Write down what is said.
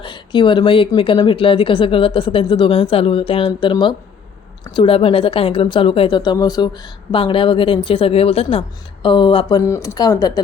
की वरमाई एकमेकांना भेटल्या आधी कसं करतात तसं त्यांचं दोघांना चालू होतं. त्यानंतर मग चुडा भरण्याचा कार्यक्रम चालू करायचा होता. मग सो बांगड्या वगैरे त्यांचे सगळे बोलतात ना, आपण काय म्हणतात त्याला.